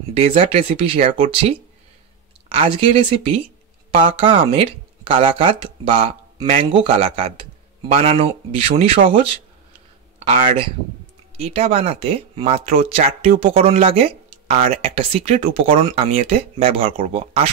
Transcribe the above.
Dessert recipe share করছি। আজকের recipe পাকা আমের কালাকাঁদ বা ম্যাঙ্গো কালাকাঁদ। বানানো ভীষণই সহজ, আর এটা বানাতে মাত্র 4টে উপকরণ লাগে, আর একটা সিক্রেট উপকরণ আমি এতে ব্যবহার করব।